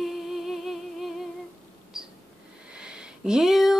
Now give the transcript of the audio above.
You